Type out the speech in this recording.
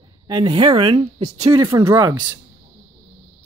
And heroin is two different drugs.